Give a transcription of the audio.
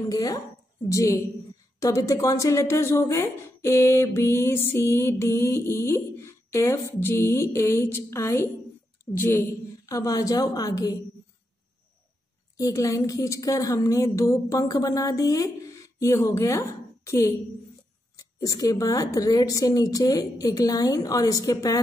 गया जे। तो अब इतने कौन से लेटर्स हो गए? A B C D E F G H I J। अब आ जाओ आगे, एक लाइन खींचकर हमने दो पंख बना दिए, ये हो गया के। इसके बाद रेड से नीचे एक लाइन और इसके पैर।